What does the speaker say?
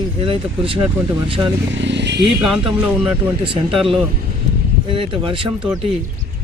ఏదైతే కురిసినటువంటి వర్షానికి ఈ ప్రాంతంలో ఉన్నటువంటి సెంటర్లో ఏదైతే వర్షంతో.